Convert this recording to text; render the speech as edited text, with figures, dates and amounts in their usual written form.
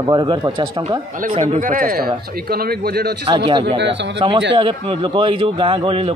ବର୍ଗର 50 ଟଙ୍କା, ସ୍ୟାଣ୍ଡୱିଚ୍ 50 ଟଙ୍କା। Economic budget ଅଛି। ଆଜ୍ଞା, ସମସ୍ତେ ଆଗେ ଲୋକ ଏଇ ଯେଉଁ ଗାଁ ଗହଳି।